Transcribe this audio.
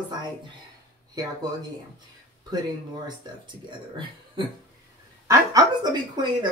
Was like, here I go again, putting more stuff together. I'm just gonna be queen.